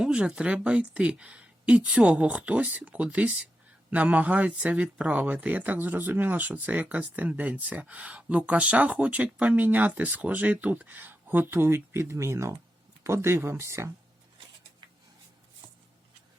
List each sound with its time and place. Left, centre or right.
0.0 s speech: centre; by 13.9 s right